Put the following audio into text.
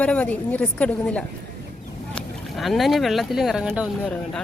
വരെ മതി, ഇനി റിസ്ക് എടുക്കുന്നില്ല. അണ്ണന് വെള്ളത്തിലും ഇറങ്ങണ്ട, ഒന്നും ഇറങ്ങണ്ട.